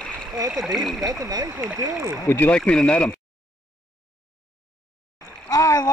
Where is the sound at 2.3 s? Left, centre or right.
Left.